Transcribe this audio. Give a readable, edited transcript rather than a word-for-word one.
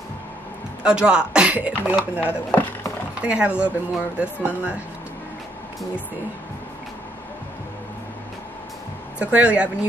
A drop. Let me open the other one. I think I have a little bit more of this one left. Can you see? So clearly I've been